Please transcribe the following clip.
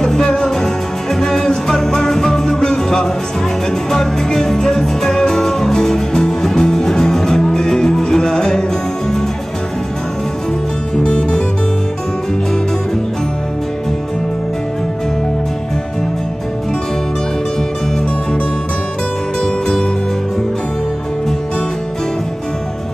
The bells, and there's blood fire from the rooftops, and blood begins to spill. In July.